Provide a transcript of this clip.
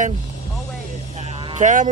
Always. Camera.